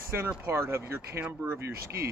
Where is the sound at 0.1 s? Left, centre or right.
Right.